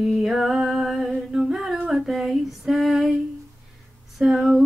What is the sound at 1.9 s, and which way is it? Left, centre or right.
Female singing, centre.